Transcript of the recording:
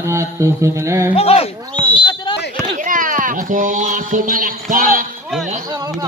To Sumaler. Lasso, sumalaksak. Wala.